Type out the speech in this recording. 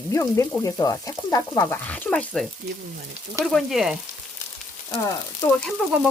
미역 냉국에서 새콤달콤하고 아주 맛있어요. 2분 만에 또. 그리고 이제 또 햄버거.